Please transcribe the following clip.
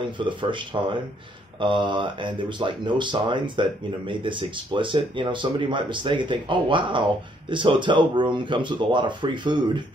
For the first time, and there was like no signs that, you know, made this explicit. You know, somebody might mistake and think, oh wow, this hotel room comes with a lot of free food.